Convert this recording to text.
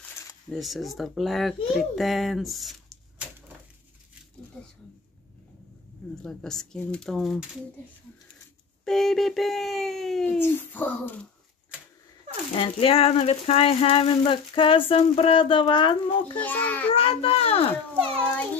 This is the black 310s. Do this one. It's like a skin tone. Do this one. Baby pink. It's full. And Liana with Kai having the cousin brother, one more cousin brother.